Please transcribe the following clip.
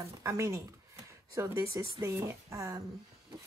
A mini. So this is the